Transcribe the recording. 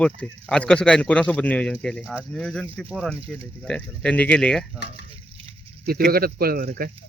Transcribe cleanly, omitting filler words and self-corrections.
बोलते आज कसं काय, कोणासोबत नियोजन केले? आज नियोजन ते पोरांनी केले. त्यांनी केले का? किती गटात पळणार आहे काय?